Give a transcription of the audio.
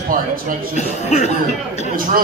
Part. It's not just, it's weird. It's really.